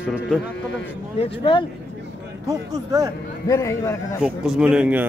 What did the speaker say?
Turibdi. Nechi pul? 9da. Bering, baraka. 9 millionga.